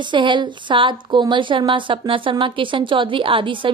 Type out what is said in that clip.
सहल साद, कोमल शर्मा, सपना शर्मा, किशन चौधरी आदि सभी।